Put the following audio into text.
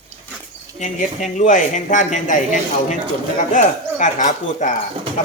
แห่งเฮ็ดแห่งรวยแห่งท่านแห่งใดแห่งเอาแห่งจนนะครับเด้อคาถาปูตา